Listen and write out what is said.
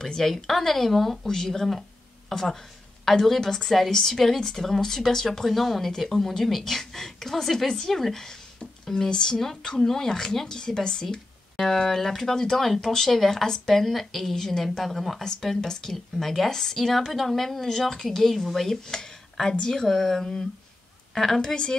Il y a eu un élément où j'ai vraiment, enfin, adoré parce que ça allait super vite, c'était vraiment super surprenant, on était oh mon dieu mais comment c'est possible? Mais sinon tout le long il n'y a rien qui s'est passé. La plupart du temps elle penchait vers Aspen et je n'aime pas vraiment Aspen parce qu'il m'agace. Il est un peu dans le même genre que Gale, vous voyez, à dire, à un peu essayer.